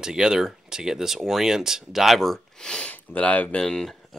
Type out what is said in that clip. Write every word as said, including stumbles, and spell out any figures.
Together to get this Orient diver that I've been.